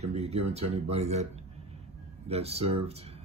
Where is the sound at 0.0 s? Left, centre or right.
Centre.